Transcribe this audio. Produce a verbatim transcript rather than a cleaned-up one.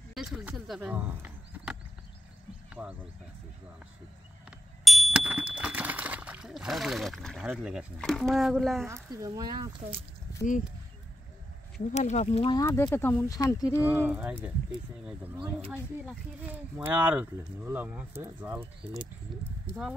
চল যাবে। পাগল পাচ্ছি জাল ধারত লেগেছে, ধারত লেগেছে। ময়াগুলা ময়া আছে। বাপ ময়া দেখে তেমন শান্তি রে। ময়া আর উঠলে ওলা মাছে জাল ঠেলে ঠেলে। জাল।